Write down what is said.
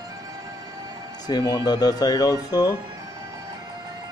Same on the other side also.